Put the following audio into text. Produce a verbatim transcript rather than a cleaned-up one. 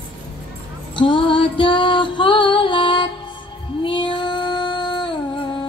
Qad khalat min.